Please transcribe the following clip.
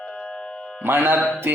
மனத்தி.